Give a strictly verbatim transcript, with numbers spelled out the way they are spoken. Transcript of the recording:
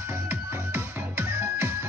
(no speech)